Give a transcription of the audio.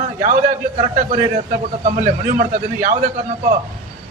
ಯಾವುದೇ ಆಗಲಿ ಕರೆಕ್ಟಾಗಿ ಬರೀರಿ ಅಂತ ಬಿಟ್ಟು ತಮ್ಮಲ್ಲಿ ಮನವಿ ಮಾಡ್ತಾ ಇದ್ದೀನಿ. ಯಾವುದೇ ಕಾರಣಕ್ಕೂ.